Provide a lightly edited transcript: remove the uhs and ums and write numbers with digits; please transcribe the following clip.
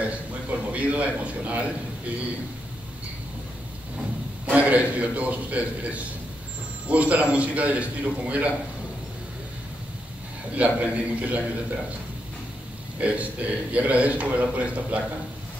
Es muy conmovido, emocional y muy agradecido a todos ustedes que les gusta la música del estilo como era. La aprendí muchos años atrás. Y agradezco, ¿verdad?, por esta placa.